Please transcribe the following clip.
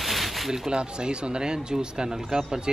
बिल्कुल आप सही सुन रहे हैं, जूस का नलका।